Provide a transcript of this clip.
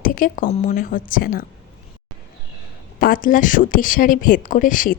থেকে কম মনে হচ্ছে না। পাতলা সুতির শাড়ি ভেদ করে শীত।